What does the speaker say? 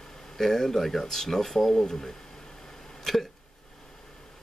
And I got snuff all over me.